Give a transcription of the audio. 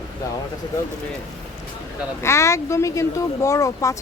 আমার কাছে দাও তুমি। একদমই কিন্তু বড় 5।